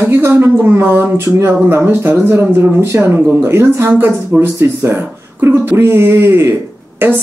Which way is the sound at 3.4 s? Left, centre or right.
Right.